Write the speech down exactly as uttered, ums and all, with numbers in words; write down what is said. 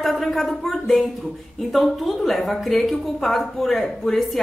Está trancado por dentro. Então tudo leva a crer que o culpado por, por esse